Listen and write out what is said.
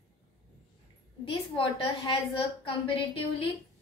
This water has a comparatively